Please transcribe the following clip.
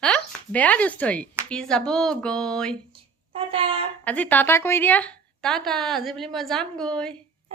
হা, বেয়া দুষ্ট ই। যাবগৈ। টাটা। আজি টাটা কৰি দিয়া, টাটা। আজি বুলি মই যামগৈ।